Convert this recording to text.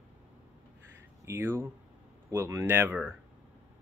You will never.